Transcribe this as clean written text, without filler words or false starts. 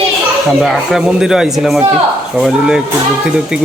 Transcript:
আমরা আকরা মন্দিরে আইছিলাম আর কি, সবাই মিলে একটু ভক্তি টক্তি।